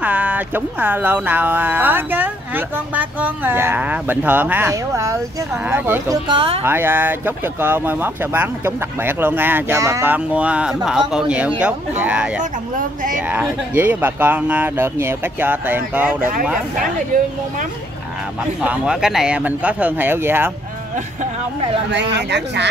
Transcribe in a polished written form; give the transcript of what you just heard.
Chúng lô nào? Có chứ, hai con ba con à. Dạ, bình thường ha. Triệu chứ còn lô bự chưa có. Thôi chúc cho cô mai mốt sẽ bán chúng đặc biệt luôn nha, cho bà con mua ủng hộ cô nhiều chút. Dạ dạ. Có đồng lương thêm. Dạ, với bà con được nhiều cái cho tiền cô được mới. Sáng là dương mua mắm. À, mắm ngon quá. Cái này mình có thương hiệu gì không? Không, này là đặc sản.